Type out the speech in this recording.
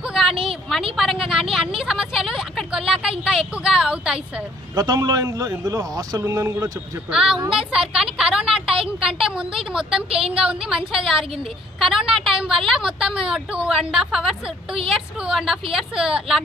కానీ మనీ పరంగా కానీ అన్ని సమస్యలు అక్కడికి వెళ్ళాక ఇంకా ఎక్కువగా అవుతాయి సార్. గతంలో ఇందులో హాస్టల్ ఉందని కూడా చెప్పారు. ఉన్నది సార్, కానీ కరోనా టైం కంటే ముందు ఇది మొత్తం క్లీన్ గా ఉంది, మంచిగా జరిగింది. కరోనా టైం వల్ల మొత్తం 2.5 hours, 2 years, 2.5 years.